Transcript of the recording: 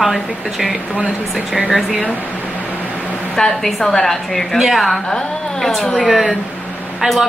Probably pick the one that tastes like Cherry Garcia. That they sell that at Trader Joe's? Yeah. Oh. It's really good. I love